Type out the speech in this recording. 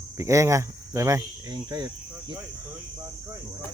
ปีกเองอะได้ไหม เองใช่